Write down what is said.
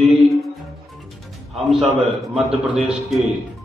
हम सब मध्य प्रदेश के।